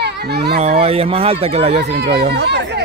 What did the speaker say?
No, ella es más alta que la Jocelyn, creo yo.